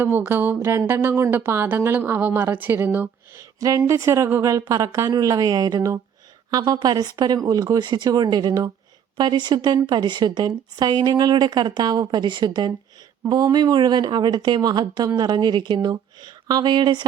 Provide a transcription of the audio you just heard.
മുഖവും രണ്ടെണ്ണം കൊണ്ട് പാദങ്ങളും അവ മറച്ചിരുന്നു. രണ്ട് ചിറകുകൾ പറക്കാനുള്ളവയായിരുന്നു. അവ പരസ്പരം ഉദ്ഘോഷിച്ചുകൊണ്ടിരുന്നു, പരിശുദ്ധൻ, പരിശുദ്ധൻ, സൈന്യങ്ങളുടെ കർത്താവ് പരിശുദ്ധൻ. ഭൂമി മുഴുവൻ അവിടുത്തെ മഹത്വം നിറഞ്ഞിരിക്കുന്നു. അവയുടെ